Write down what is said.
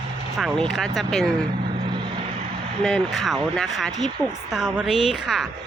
ฝั่งนี้ก็จะเป็น เนินเขานะคะที่ปลูกสตรอเบอรี่ค่ะ